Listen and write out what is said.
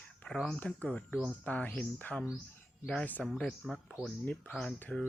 พร้อมทั้งเกิดดวงตาเห็นธรรม ได้สำเร็จมรรคผลนิพพานเทอ